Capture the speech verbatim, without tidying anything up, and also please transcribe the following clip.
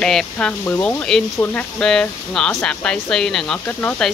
Đẹp ha, mười bốn inch Full hát đê, ngõ sạc Type C nè, ngõ kết nối Type.